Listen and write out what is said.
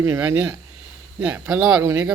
เห็นไหมเนี่ย พระรอดองค์นี้ก็